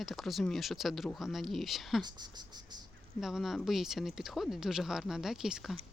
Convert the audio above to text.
Я так розумію, що це друга, надіюсь. Да, вона боїться, не підходить, дуже гарна, да, кіська?